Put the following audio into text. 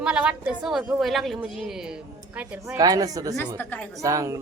मला वाटतं सवय फवय लागली म्हणजे काहीतरी व्हायचं. काय नसतं तसं होत. नसतं काय होत. चांगलं.